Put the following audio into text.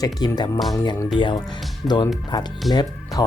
จะกินแต่มังอย่างเดียว โดนตัดเล็บถอ